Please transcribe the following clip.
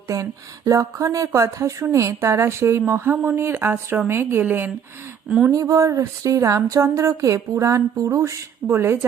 লক্ষ্মণের কথা শুনে তারা সেই মহামুনির আশ্রমে গেলেন। মুনিবর শ্রীরামচন্দ্রকে পুরাণ পুরুষ বলে।